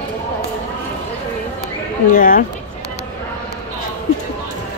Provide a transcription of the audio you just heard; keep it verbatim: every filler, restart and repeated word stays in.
Yeah.